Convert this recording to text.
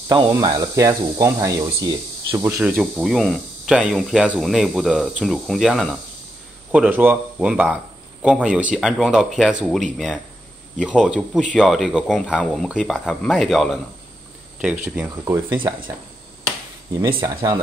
当我们买了 PS5 光盘游戏，是不是就不用占用 PS5 内部的存储空间了呢？或者说，我们把光盘游戏安装到 PS5 里面以后，就不需要这个光盘，我们可以把它卖掉了呢？这个视频和各位分享一下。你们想象的。